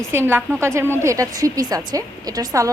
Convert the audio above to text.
Same Lucknow কাজের মধ্যে এটা 3 পিস আছে। এটার সালোয়ার।